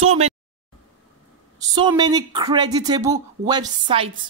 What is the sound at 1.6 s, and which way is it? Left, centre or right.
Speech, centre.